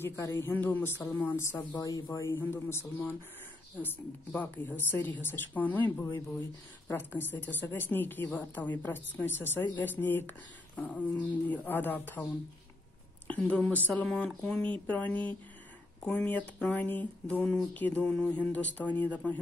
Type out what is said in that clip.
کَرٕنۍ۔ ہندو مسلمان سب بھائی بھائی، ہندو مُسلمان باقٕے حظ سٲری ہسا چھِ پانہٕ ؤنۍ بٲے بٲے۔ پرٛٮ۪تھ کٲنٛسہِ سۭتۍ ہسا گژھِ نیکی ورتاوٕنۍ، پرٛٮ۪تھ کٲنٛسہِ ہسا گژھِ نیک آداب تھاوُن۔ ہندو مسلمان قومی پرانی، قومیت پرانی، دونوں کے دونوں ہندوستانی۔ دَپان۔